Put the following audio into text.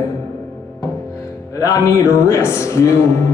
I need a rescue.